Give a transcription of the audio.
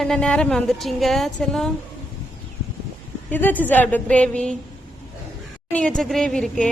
என்ன நேரமே வந்துட்டீங்க செல்லம்? இது வச்சு சாப்பிடு கிரேவி. நீ வச்ச கிரேவி இருக்கே.